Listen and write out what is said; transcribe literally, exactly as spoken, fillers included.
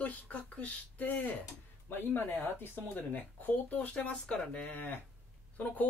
と比較して、まあ、今ね、アーティストモデルね、高騰してますからね。その高